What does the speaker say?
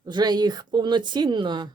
Вже їх повноцінно.